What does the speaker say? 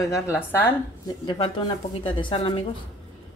Dar la sal, le falta una poquita de sal, amigos.